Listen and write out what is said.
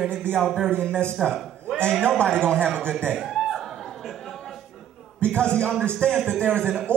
And it be all dirty and messed up. Ain't nobody gonna have a good day. Because he understands that there is an